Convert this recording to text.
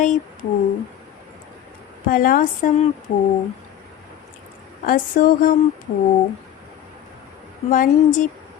பூ, பலாசம் பூ, அசோகம் பூ, வஞ்சி.